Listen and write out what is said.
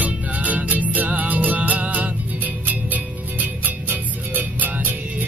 Kau tangis tawaku, kau semua.